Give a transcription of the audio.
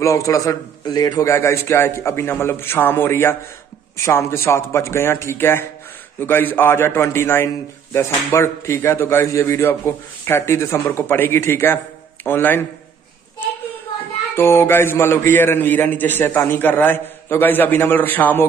Vlog थोड़ा सा late हो गया गाइस। क्या है कि अभी ना मतलब शाम हो रही है, शाम के 7 बज गए हैं, ठीक है। तो गाइस आज है 29 दिसंबर, ठीक है। तो गाइस ये वीडियो आपको 30 दिसंबर को पड़ेगी, ठीक है, ऑनलाइन। तो गाइस मतलब कि ये रणवीर है नीचे शैतानी कर रहा है। तो गाइस अभी ना मतलब शाम हो।